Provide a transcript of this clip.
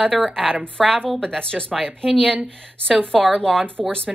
Other, Adam Fravel, but that's just my opinion. So far, law enforcement